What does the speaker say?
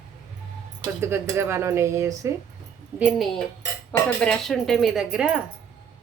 కొద్ది కొద్దిగా మనం నెయ్యి వేసి దీన్ని ఒక బ్రష్ ఉంటే మీ దగ్గర.